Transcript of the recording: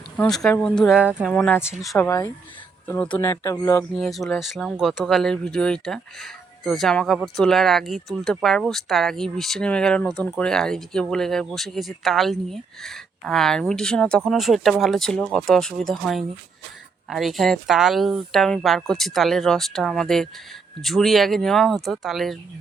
নমস্কার বন্ধুরা, কেমন আছেন সবাই? তো নতুন একটা ব্লগ নিয়ে চলে আসলাম। গতকালের ভিডিও এটা। তো জামা কাপড় তোলার আগেই তুলতে পারবো, তার আগেই বৃষ্টি নেমে গেল নতুন করে। আর এদিকে বলে বসে গেছি তাল নিয়ে। আর মিটিশোনা তখনও শরীরটা ভালো ছিল, অত অসুবিধা হয়নি। আর এখানে তালটা আমি বার করছি, তালের রসটা আমাদের ঝুড়ি আগে নেওয়া হতো তালের।